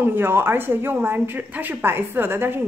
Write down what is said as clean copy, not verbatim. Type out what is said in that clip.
油，而且用完之它是白色的，但是你。